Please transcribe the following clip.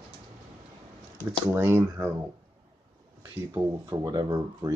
It's lame how people, for whatever reason,